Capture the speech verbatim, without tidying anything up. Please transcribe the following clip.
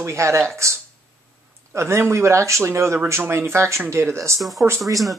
We had X. And then we would actually know the original manufacturing date of this. Of course, the reason that